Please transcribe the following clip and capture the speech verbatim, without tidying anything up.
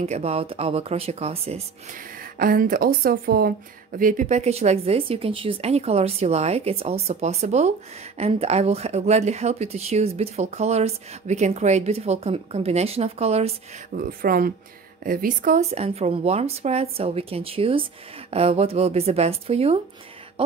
About our crochet courses. And also for V I P package like this, you can choose any colors you like. It's also possible, and I will gladly help you to choose beautiful colors. We can create beautiful com combination of colors from uh, viscose and from warm thread, so we can choose uh, what will be the best for you.